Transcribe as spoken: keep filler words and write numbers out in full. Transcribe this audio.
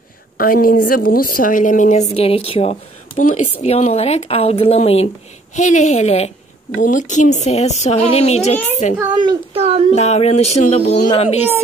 Annenize bunu söylemeniz gerekiyor. Bunu ispiyon olarak algılamayın. Hele hele bunu kimseye söylemeyeceksin. Davranışında bulunan birisi.